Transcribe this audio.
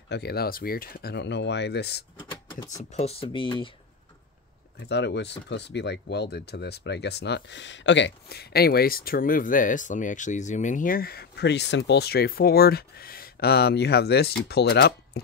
Okay, that was weird. I don't know why this, it's supposed to be, I thought it was supposed to be like welded to this, but I guess not. Okay, anyways, to remove this, let me actually zoom in here. Pretty simple, straightforward. You have this, you pull it up.